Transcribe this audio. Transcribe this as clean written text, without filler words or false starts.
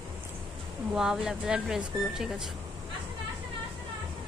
Wow লেভেলের ড্রেসগুলো, ঠিক আছে।